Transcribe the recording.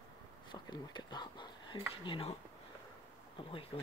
Fucking look at that, man. How can you not? Avoid going?